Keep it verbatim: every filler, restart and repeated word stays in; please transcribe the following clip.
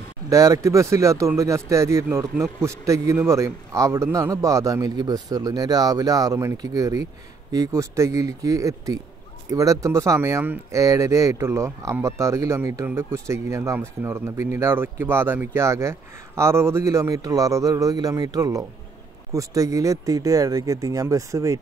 Direct bus ഇല്ലാത്തതുകൊണ്ട് ഞാൻ stay ചെയ്തിരുന്നിടത്തുനിന്ന് കുഷ്ടഗി എന്ന് പറയും, അവിടെ നിന്നാണ് ബാദാമിയിലേക്ക് ബസ് ഉള്ളത്. ഞാൻ രാവിലെ ആറ് മണിക്ക് കയറി ഈ കുഷ്ടഗിയിലേക്ക് എത്തി. ഇവിടെ എത്തുമ്പോൾ സമയം ഏഴര ആയിട്ടുള്ളൂ. അമ്പത്താറ് കിലോമീറ്റർ ഉണ്ട് കുഷ്ടഗി ഞാൻ താമസിക്കുന്നിടത്തുനിന്ന്. പിന്നീട് അവിടേക്ക് ബാദാമിക്ക് ആകെ അറുപത് കിലോമീറ്റർ ഉള്ളൂ, അറുപത് എഴുപത് കിലോമീറ്റർ ഉള്ളൂ. കുഷ്ടഗിയിൽ എത്തിയിട്ട് ഏഴരയ്ക്ക് എത്തി. ഞാൻ ബസ് വെയിറ്റ്